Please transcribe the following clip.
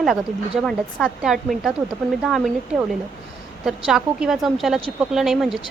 लागत इडलीच्या भांड्यात, 7 ते 8 मिनिटात होतं, पण मी 10 मिनिट ठेवलेलं. तर चाकू किंवा चमच्याला चिपकलं नाही म्हणजे.